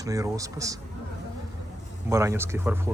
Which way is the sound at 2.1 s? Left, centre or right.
Centre.